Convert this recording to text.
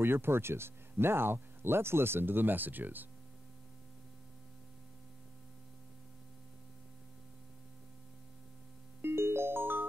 For your purchase. Now, let's listen to the messages.